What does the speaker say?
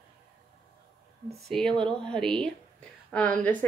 See a little hoodie. This